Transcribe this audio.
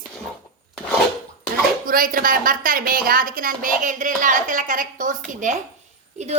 ನೋಡಿ, ಪುರೋಹಿತರು ಬರ್ತಾರೆ ಬೇಗ, ಅದಕ್ಕೆ ನಾನು ಬೇಗ ಇಲ್ದ್ರೆ ಎಲ್ಲ ಅಳತೆಲ್ಲ ಕರೆಕ್ಟ್ ತೋರಿಸ್ತಿದ್ದೆ. ಇದು.